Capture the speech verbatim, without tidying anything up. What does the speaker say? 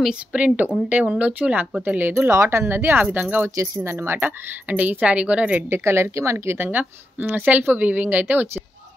Misprint ఉంటే ఉండొచ్చు, లేకపోతే లేదు. లాట్ అన్నది ఆ విధంగా వచ్చేసింది అనమాట. అండ్ ఈ శారీ కూడా రెడ్ కలర్కి మనకి ఈ విధంగా సెల్ఫ్ వీవింగ్ అయితే వచ్చింది.